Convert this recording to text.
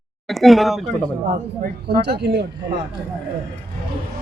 నిరూపించుకుంటామని. కొంచెం కింద.